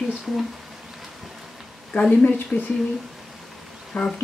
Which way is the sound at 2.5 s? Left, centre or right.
Left.